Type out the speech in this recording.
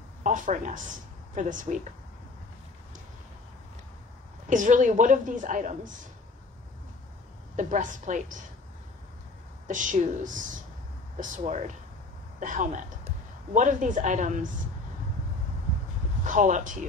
Offering us for this week is really what of these items, the breastplate, the shoes, the sword, the helmet, what of these items call out to you?